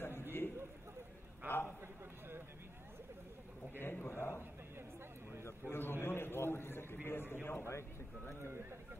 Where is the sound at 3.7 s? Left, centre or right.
Left.